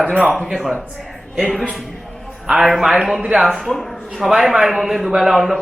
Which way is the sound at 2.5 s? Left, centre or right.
Centre.